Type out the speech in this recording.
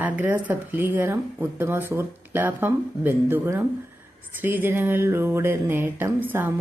ആഗ്രഹ സഫലീകരണം, ഉത്തമ സുഹൃത്ത് ലാഭം, ബന്ധുഗുണം, സ്ത്രീജനങ്ങളിലൂടെ നേട്ടം,